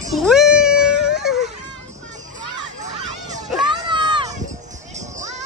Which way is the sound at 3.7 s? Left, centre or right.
Centre.